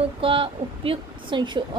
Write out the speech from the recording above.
का उपयुक्त।